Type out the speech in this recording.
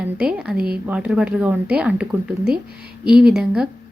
అంటే అది వాటర్ వాటర్గా ఉంటే అంటుకుంటుంది. ఈ విధంగా.